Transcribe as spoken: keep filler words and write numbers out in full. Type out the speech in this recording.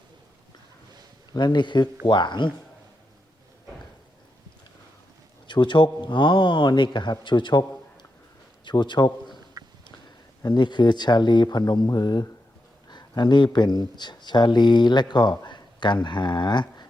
และนี่คือกวาง ชูชก อ๋อ นี่ก็ครับ ชูชก ชูชก อันนี้คือชาลีพนมมือ อันนี้เป็นชาลีและก็กันหา